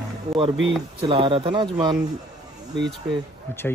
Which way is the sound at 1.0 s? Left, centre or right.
Centre.